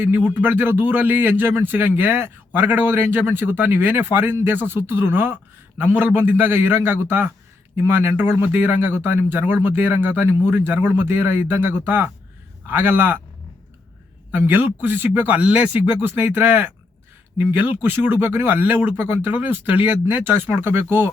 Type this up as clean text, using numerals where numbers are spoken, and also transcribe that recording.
ನೀವು ಹುಟ್ಟು ಬೆಳೆದಿರೋ ದೂರಲ್ಲಿ ಎಂಜಾಯ್ಮೆಂಟ್ ಸಿಗಂಗೆ ಹೊರಗಡೆ ಹೋದ್ರೆ ಎಂಜಾಯ್ಮೆಂಟ್ ಸಿಗುತ್ತಾ? ನೀವೇನೇ ಫಾರಿನ್ ದೇಶ ಸುತ್ತಿದ್ರು ನಮ್ಮೂರಲ್ಲಿ ಬಂದು ಇದ್ದಾಗ ಇರಂಗಾಗುತ್ತಾ? ನಿಮ್ಮ ನೆಂಟರುಗಳ ಮಧ್ಯೆ ಇರಂಗಾಗುತ್ತಾ? ನಿಮ್ಮ ಜನಗಳ ಮಧ್ಯೆ ಇರಂಗಾಗುತ್ತಾ? ನಿಮ್ಮ ಊರಿನ ಜನಗಳ ಮಧ್ಯೆ ಇದ್ದಂಗಾಗುತ್ತಾ? ಆಗಲ್ಲ. ನಮ್ಗೆ ಎಲ್ಲಿ ಖುಷಿ ಸಿಗಬೇಕು ಅಲ್ಲೇ ಸಿಗಬೇಕು ಸ್ನೇಹಿತರೆ. ನಿಮ್ಗೆ ಎಲ್ಲಿ ಖುಷಿ ಹುಡುಕ್ಬೇಕು ನೀವು ಅಲ್ಲೇ ಹುಡುಕ್ಬೇಕು ಅಂತ ಹೇಳಿದ್ರೆ ನೀವು ಸ್ಥಳೀಯದನ್ನೇ ಚಾಯ್ಸ್ ಮಾಡ್ಕೋಬೇಕು.